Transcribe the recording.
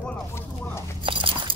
Bola, pon tu bola.